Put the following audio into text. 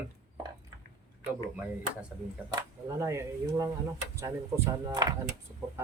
Ikaw bro, may sasabihin ka pa? Wala na, yung lang ano, channel ko sana ano, support.